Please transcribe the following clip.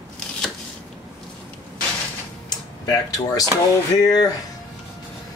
Back to our stove here.